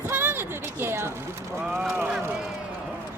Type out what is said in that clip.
사랑해 드릴게요.